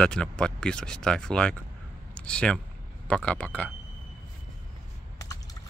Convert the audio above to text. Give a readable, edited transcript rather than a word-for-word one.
Обязательно подписывайся, ставь лайк. Всем пока-пока.